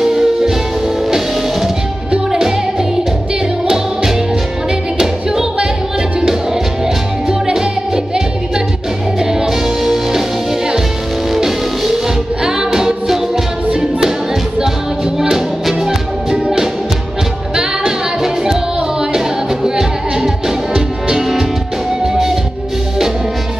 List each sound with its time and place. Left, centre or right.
0.0 s music: centre
2.3 s music: centre
7.2 s music: centre
11.3 s music: centre
15.1 s music: centre